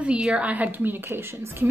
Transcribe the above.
The year I had communications.